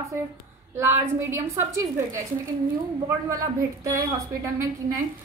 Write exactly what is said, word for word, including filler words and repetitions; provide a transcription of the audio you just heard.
फिर large, medium सब चीज भेट जाइ छै, लेकिन न्यू बॉर्न वाला भेटतै हॉस्पिटलमे कि नहि।